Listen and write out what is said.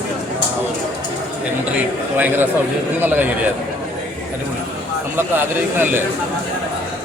ആ ഒരു എൻട്രി ഭയങ്കര രസമാണ്. നല്ല കയ്യടിയായിരുന്നു, അടിപൊളി. നമ്മളൊക്കെ ആഗ്രഹിക്കുന്നതല്ലേ.